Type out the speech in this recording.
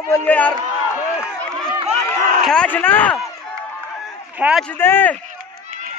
बोलियो यार, खींच ना, खींच दे।